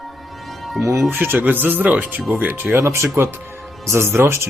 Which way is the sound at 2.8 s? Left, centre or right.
Right.